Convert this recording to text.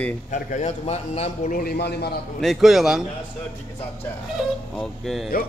Harganya cuma 65.500. Nego ya, Bang? Ya, sedikit saja. Oke. Yuk.